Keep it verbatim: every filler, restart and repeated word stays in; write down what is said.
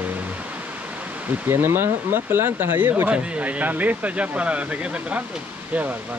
Y tiene más, más plantas allí, Huichón. Ahí están listas ya para seguir sembrando. Qué barbaridad.